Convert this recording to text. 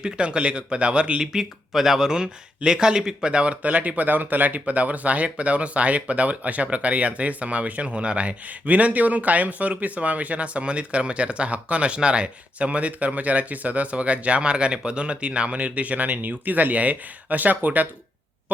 लिपिक टंकलेखक पदावर, लिपिक पदावरून लेखालिपिक पदावर, तलाठी पदावरून तलाठी पदावर, सहाय्यक पदावरून सहाय्यक पदावर अशा प्रकारे यांचं हे समावेशन होणार आहे. विनंतीवरून कायमस्वरूपी समावेशन हा संबंधित कर्मचाऱ्याचा हक्क नसणार आहे. संबंधित कर्मचाऱ्याची सदर वर्गात ज्या मार्गाने पदोन्नती, नामनिर्देशनाने नियुक्ती झाली आहे, अशा कोट्यात.